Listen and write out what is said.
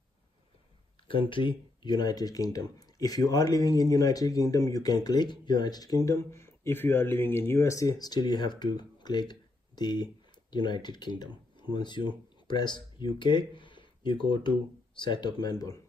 Country United Kingdom. If you are living in United Kingdom, you can click United Kingdom. If you are living in USA, still you have to click the United Kingdom. Once you press UK, you go to setup manual.